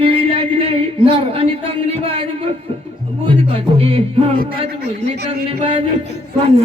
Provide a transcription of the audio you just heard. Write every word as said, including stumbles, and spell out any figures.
इलाज नाही. ना. आणि तंगनी बाजू बुज कच ए हा कच बुजनी तंगनी बाजू. पण.